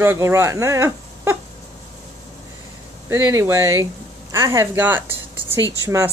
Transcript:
Struggle right now. But anyway, I have got to teach my